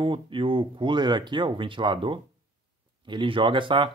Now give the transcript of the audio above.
E o cooler aqui, ó, o ventilador, ele joga essa